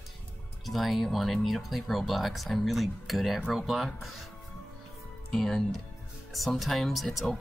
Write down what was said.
Eli wanted me to play Roblox. I'm really good at Roblox, and sometimes it's okay.